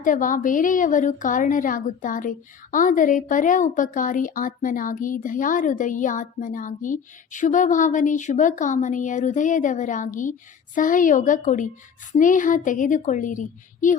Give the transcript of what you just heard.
ಅಥವಾ ಬೇರೆಯವರು ಕಾರಣರಾಗುತ್ತಾರೆ. ಆದರೆ ಪರ ಉಪಕಾರಿ ಆತ್ಮನಾಗಿ, ದಯಾಹೃದಯಿ ಆತ್ಮನಾಗಿ, ಶುಭ ಭಾವನೆ ಶುಭ ಕಾಮನೆಯ ಹೃದಯದವರಾಗಿ ಸಹಯೋಗ ಕೊಡಿ, ಸ್ನೇಹ ತೆಗೆದುಕೊಳ್ಳಿರಿ. ಈ.